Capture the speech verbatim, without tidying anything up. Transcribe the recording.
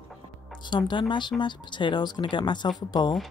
So I'm done mashing my potatoes, gonna get myself a bowl.